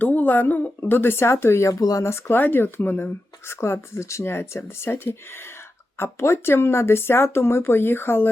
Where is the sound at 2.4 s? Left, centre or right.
Left.